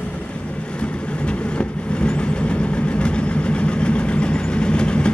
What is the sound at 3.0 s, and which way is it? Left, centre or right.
Vehicle, centre.